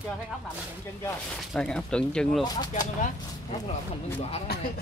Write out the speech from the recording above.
Chưa thấy ốc nằm tượng trưng chưa? Đây, ốc tượng trưng luôn. Ốc trên luôn đó. Ốc là hình minh họa đó.